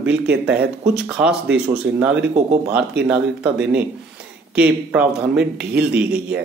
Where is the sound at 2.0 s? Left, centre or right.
Right.